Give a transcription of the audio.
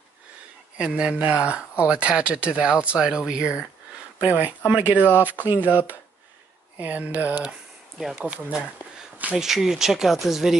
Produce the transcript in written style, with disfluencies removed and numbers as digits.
And then I'll attach it to the outside over here. But anyway, I'm going to get it off, clean it up, and yeah, go from there. Make sure you check out this video.